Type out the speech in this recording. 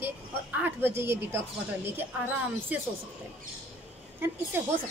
और 8 बजे ये डिटॉक्स वाटर लेके आराम से सो सकते हैं। इससे हो सकता।